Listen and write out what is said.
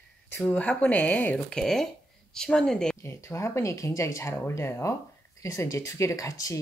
두 화분에 이렇게 심었는데 두 화분이 굉장히 잘 어울려요. 그래서 이제 두 개를 같이.